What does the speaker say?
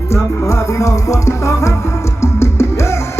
นำพาพี่น้องบนต่อครับ เย้